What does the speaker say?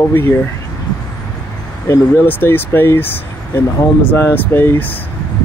Over here in the real estate space, in the home design space.